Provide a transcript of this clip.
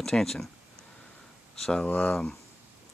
Attention. So.